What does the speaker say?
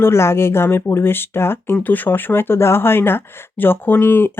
লাগে গ্রামের পরিবেশটা, কিন্তু সবসময় তো দেওয়া হয় না। যখনই।